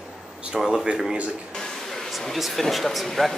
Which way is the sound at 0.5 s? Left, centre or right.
Centre.